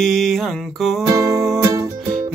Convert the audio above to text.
Pilihan ko.